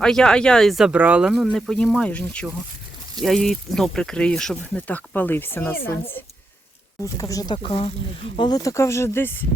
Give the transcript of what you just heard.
А я і забрала, ну не понімаю ж нічого. Я її знов прикрию, щоб не так палився на сонці. Луска вже така, але така вже десь.